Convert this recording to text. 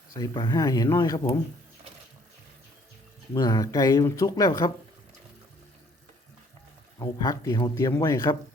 ใส่ป๋าฮ้าเหียน้อยครับผม เมื่อไก่มันสุกแล้วครับ เอาผักตี้เฮาเตรียมไว้ครับ